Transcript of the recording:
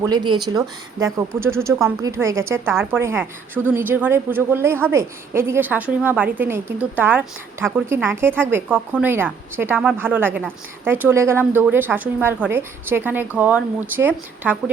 বলে দিয়েছিল। দেখো পুজো টুজো কমপ্লিট হয়ে গেছে। তারপরে হ্যাঁ, শুধু নিজের ঘরে পুজো করলেই হবে, এদিকে শাশুড়ি মা বাড়িতে নেই, কিন্তু তার ঠাকুর কি না খেয়ে থাকবে? কখনোই না, সেটা আমার ভালো লাগে না। তাই চলে গেলাম দৌড়ে শাশুড়ি মার ঘরে। সেখানে ঘর মুছে ঠাকুরের।